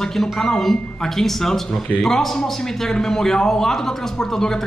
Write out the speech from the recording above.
Aqui no Canal 1, aqui em Santos, próximo ao cemitério do Memorial, ao lado da transportadora.